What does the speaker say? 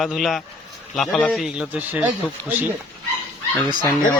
খেলাধুলা, লাফালাফি এগুলোতে সে খুব খুশি। এই যে স্যান্ডি।